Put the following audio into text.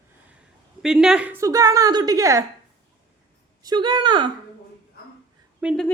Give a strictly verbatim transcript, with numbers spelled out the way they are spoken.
പിന്നെ സുഖാണോ അതുട്ടിക്ക്? സുഖാണോ? മിണ്ടുന്ന.